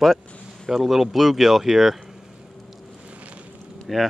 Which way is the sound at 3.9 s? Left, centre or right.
Centre.